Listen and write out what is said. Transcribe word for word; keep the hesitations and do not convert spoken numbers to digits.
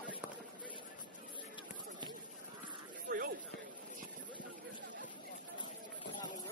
Three all.